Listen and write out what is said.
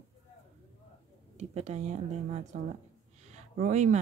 ဒီ pattern ရဲ့အလယ်မှာချုပ်လိုက်။ Row 8မှာ။